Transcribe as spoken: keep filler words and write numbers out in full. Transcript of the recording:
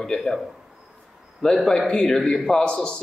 To heaven. Led by Peter, the apostles